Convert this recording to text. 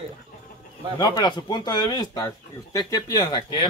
No, pero a su punto de vista, ¿usted qué piensa? ¿Que es